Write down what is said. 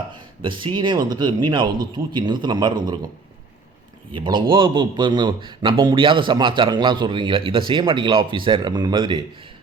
இந்த சீனே வந்துட்டு மீனாவை வந்து தூக்கி நிறுத்தின மாதிரி இருந்திருக்கும். எவ்வளவோ இப்போ நம்ப முடியாத சமாச்சாரங்கள்லாம் சொல்கிறீங்களா, இதை செய்ய மாட்டீங்களா ஆஃபீஸர் அப்படின்ற மாதிரி.